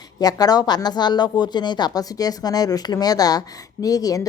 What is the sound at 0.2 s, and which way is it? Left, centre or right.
Speech, left.